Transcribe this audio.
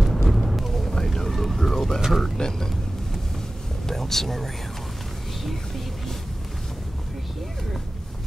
Oh, I know, little girl, that hurt, didn't it? Bouncing around. Here, baby. We're here.